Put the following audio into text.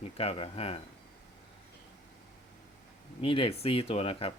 มี 9 กับ 5 มีเลข 4 ตัวนะครับ